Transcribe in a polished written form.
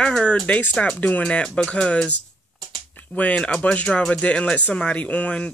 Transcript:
I heard they stopped doing that because when a bus driver didn't let somebody on